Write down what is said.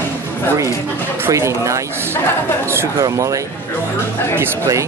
Very pretty nice Super AMOLED display.